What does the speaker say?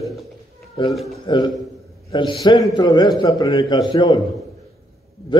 El centro de esta predicación.